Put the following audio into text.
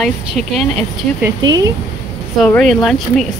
Sliced chicken is $2.50. So already lunch meat.